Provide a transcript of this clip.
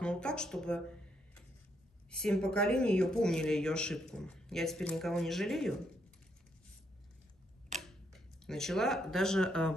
Так, чтобы 7 поколений ее помнили, ее ошибку. Я теперь никого не жалею. Начала даже